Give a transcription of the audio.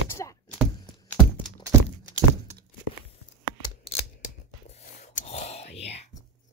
That. Oh, yeah.